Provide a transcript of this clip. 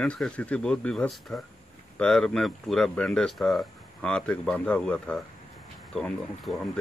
का स्थिति बहुत विभत्स था, पैर में पूरा बैंडेज था, हाथ एक बांधा हुआ था। तो हम।